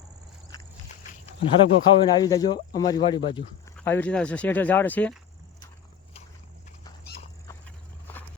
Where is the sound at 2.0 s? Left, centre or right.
Centre.